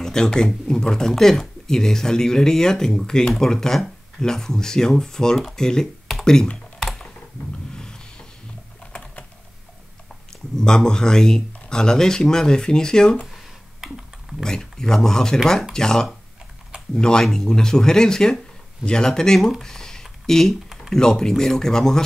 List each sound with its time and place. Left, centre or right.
0.0 s speech: centre
7.7 s a sound: centre
10.5 s speech: centre
14.4 s speech: centre